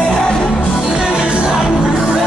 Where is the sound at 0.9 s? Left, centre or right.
Right.